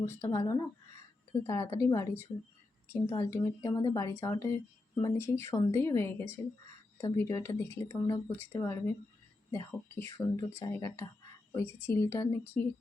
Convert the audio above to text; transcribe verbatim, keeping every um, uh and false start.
অবস্থা ভালো না, তো তাড়াতাড়ি বাড়ি চলো। কিন্তু আলটিমেটলি আমাদের বাড়ি যাওয়াটাই মানে সেই সন্ধেই হয়ে গেছিলো। তো ভিডিওটা দেখলে তোমরা বুঝতে পারবে। দেখো কি সুন্দর জায়গাটা, ওই যে চিলটা নাকি।